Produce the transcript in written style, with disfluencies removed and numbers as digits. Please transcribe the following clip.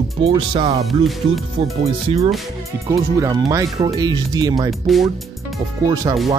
Supports Bluetooth 4.0. It comes with a micro HDMI port, of course a